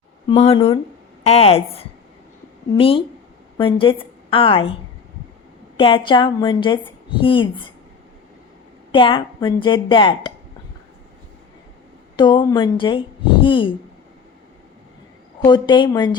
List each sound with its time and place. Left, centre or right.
0.3 s a woman's voice: left
5.7 s a woman's voice: left
8.9 s a woman's voice: left
12.1 s a woman's voice: centre
15.4 s a woman's voice: centre